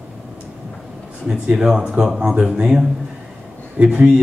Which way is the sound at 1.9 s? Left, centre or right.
Centre.